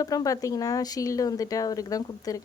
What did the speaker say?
அப்புறம் பார்த்தீங்கன்னா ஷீல்டு வந்துட்டு அவருக்கு தான் கொடுத்துருக்கேன்.